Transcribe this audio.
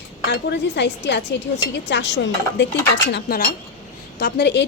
তারপরে যে সাইজটি আছে এটি হচ্ছে গিয়ে 400 ml, দেখতেই পাচ্ছেন আপনারা। তো আপনারা এই